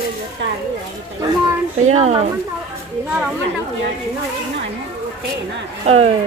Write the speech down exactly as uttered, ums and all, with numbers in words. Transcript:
Bây giờ ờ.